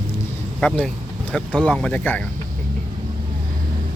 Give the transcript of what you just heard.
แป๊บหนึ่งทดลองบรรยากาศก่อน